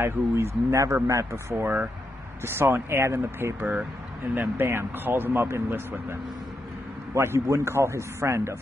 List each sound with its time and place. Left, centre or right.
0.0 s speech: right
7.2 s speech: right